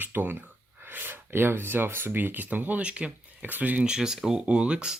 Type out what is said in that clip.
Безкоштовних. Я взяв собі якісь там гоночки, ексклюзивні через OLX.